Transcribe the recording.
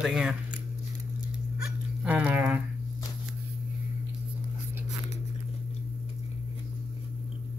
End. Oh my God.